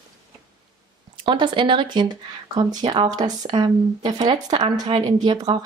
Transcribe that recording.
Und das innere Kind kommt hier auch, dass der verletzte Anteil in dir braucht.